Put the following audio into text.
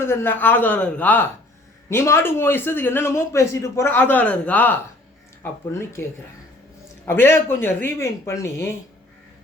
என்ன ஆதாரம் இருக்கா? நீ மாட்டு உன் இஷ்டத்துக்கு என்னென்னமோ பேசிட்டு போகிற, ஆதாரம் இருக்கா அப்படின்னு கேட்குறாங்க. அப்படியே கொஞ்சம் ரீவைண்ட் பண்ணி.